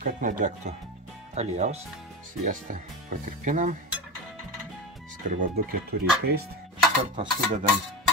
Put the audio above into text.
Kad nedegtų aliejaus, sviestą patirpinam, skarvadukė turi įkaist. Iš karto sudedam.